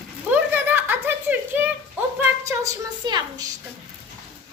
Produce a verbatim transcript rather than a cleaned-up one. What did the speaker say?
Burada da Atatürk'e o park çalışması yapmıştım.